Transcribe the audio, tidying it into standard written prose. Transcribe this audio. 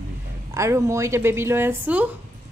আৰু মই এতিয়া বেবী লৈ আছোঁ।